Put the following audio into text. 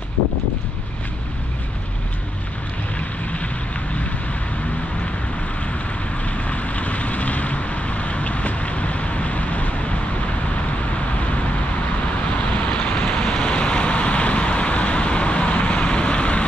(no speech)